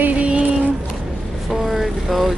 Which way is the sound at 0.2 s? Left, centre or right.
Right.